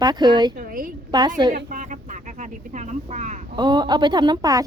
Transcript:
ปลาเคย เขย ปลาเสย ปลากระตักอะค่ะที่ไปทำน้ำปลา โอ้เอาไปทำน้ำปลา